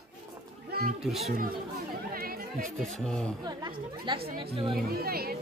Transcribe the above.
यो त्रिशूल यस्तो छ। यो।